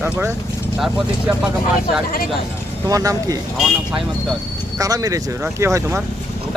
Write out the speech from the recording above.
তারপরে? তারপর দেখছি আব্বাকে মারছে, আর কিছু জানি না। তোমার নাম কি? আমার নাম ফাহিম আক্তার। কারা মেরেছে ওরা? কে হয় তোমার? ওটা।